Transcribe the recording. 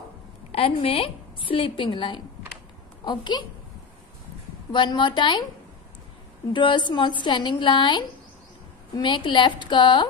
and make sleeping line. Okay. One more time. Draw a small standing line, make left curve.